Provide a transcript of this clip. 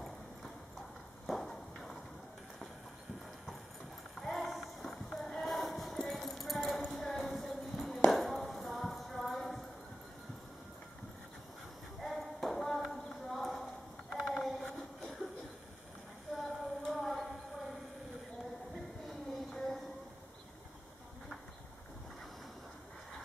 S to F, change rein, showing some medium trot start strides. F1 trot, A, circle right 20 meters, 15 meters.